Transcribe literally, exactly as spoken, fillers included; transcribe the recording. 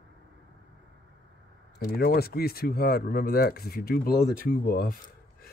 And you don't want to squeeze too hard, remember that, because if you do blow the tube off,